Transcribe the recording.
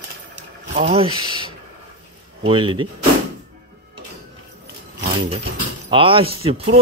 아이씨. OLED? 아닌데. 아이씨, 프로.